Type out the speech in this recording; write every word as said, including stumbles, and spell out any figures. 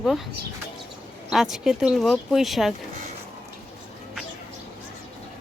আজকে তুলবো পুঁই শাক।